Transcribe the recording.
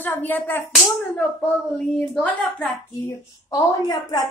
Xavier Perfume, meu povo lindo. Olha pra aqui, olha pra